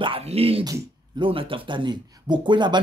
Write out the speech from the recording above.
Mingi. Leo unatafuta nini? Bukwela.